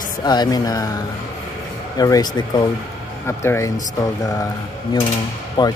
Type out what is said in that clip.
I mean, erase the code after I install the new port.